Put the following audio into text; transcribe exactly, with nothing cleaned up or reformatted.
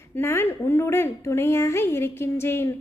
நான் உன்னுடன் துணையாக இருக்கின்றேன்.